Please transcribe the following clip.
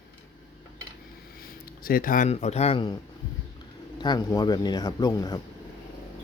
ใส่ถ่านเอาทางหัวแบบนี้นะครับ ลงนะครับ